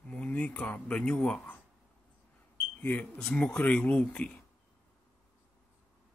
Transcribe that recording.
Monika Beňová je z Mokrej Lúky.